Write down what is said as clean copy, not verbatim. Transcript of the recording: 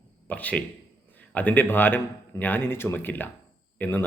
പക്ഷേ അതിന്റെ ഭാരം ഞാനിനി ചുമക്കില്ല എന്ന്.